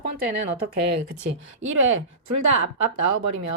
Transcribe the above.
번째는 어떻게, 그치? 1회 둘 다 앞 나와버리면.